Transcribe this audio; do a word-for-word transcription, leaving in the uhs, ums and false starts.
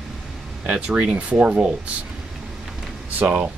That's reading four volts. So.